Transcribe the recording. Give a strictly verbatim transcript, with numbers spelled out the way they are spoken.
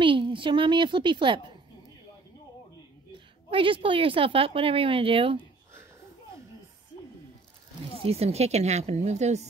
Show mommy a flippy flip. Or just pull yourself up, whatever you want to do. I see some kicking happen. Move those.